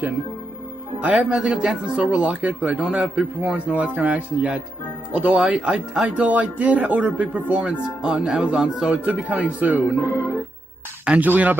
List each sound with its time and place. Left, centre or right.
1.0 s speech: centre
11.1 s speech: centre